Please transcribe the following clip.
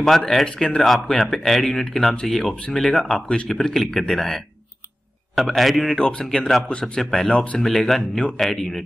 बाद एड्स के अंदर आपको यहाँ पे एड यूनिट के नाम से ये ऑप्शन मिलेगा, आपको इसके ऊपर क्लिक कर देना है। अब add unit option के अंदर आपको सबसे पहला ऑप्शन मिलेगा new ad unit.